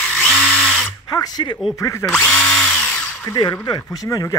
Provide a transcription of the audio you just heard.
확실히 오, 브레이크 잘. 근데 여러분들 보시면 여기.